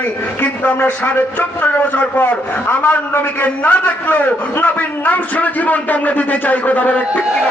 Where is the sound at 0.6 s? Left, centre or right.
Left.